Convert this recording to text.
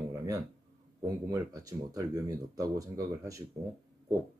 경우라면 보험금을 받지 못할 위험이 높다고 생각을 하시고 꼭.